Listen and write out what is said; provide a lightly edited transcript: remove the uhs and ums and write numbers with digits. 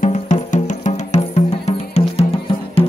(no speech)